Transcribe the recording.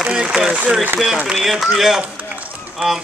Thank Sherry Kemp and the MPF.